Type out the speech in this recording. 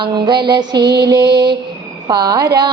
മംഗലശീലേ.